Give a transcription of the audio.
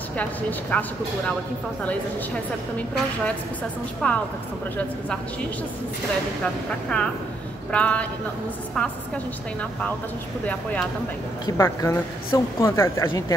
Que a gente, Arte Cultural aqui em Fortaleza, a gente recebe também projetos por sessão de pauta, que são projetos que os artistas se inscrevem para vir para cá, para nos espaços que a gente tem na pauta a gente poder apoiar também. Que bacana. São quantas? A gente tem